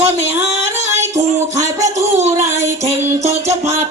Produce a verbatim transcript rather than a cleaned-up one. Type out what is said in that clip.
ก็ไม่หาไรคู่ขายประตูไรเข่งตอนจะพา